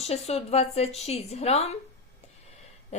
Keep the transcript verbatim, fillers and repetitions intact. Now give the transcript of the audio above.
шістсот двадцять шість грам.